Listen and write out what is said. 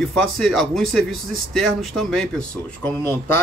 E faço alguns serviços externos também, pessoas, como montagem.